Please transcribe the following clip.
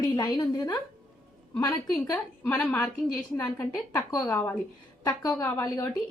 ఈ లైన్ ఉంది కదా, మనకు ఇంకా మనం మార్కింగ్ చేసిన దానికంటే తక్కువ కావాలి కాబట్టి.